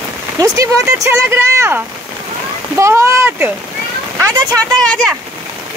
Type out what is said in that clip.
मुस्टी बहुत अच्छा लग रहा, बहुत। आजा छाता आजा।